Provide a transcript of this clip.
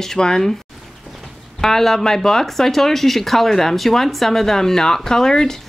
One. I love my book. So I told her she should color them. She wants some of them not colored.